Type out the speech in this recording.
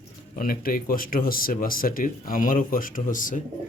অনেকটাই কষ্ট হচ্ছে বাচ্চাটির, আমারও কষ্ট হচ্ছে।